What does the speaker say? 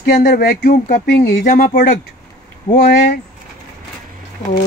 इसके अंदर vacuum cupping हिजामा product वो है। और।